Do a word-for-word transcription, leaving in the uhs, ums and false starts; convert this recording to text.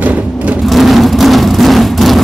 (no speech)